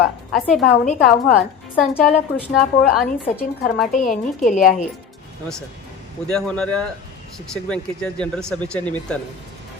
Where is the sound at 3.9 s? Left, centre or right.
Left.